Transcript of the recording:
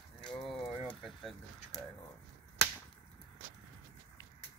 Joj, opet ta Grčka, joj.